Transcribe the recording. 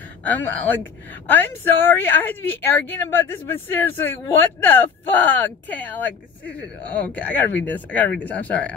I'm sorry, I had to be arrogant about this, but seriously, what the fuck? Like, okay, I gotta read this. I'm sorry.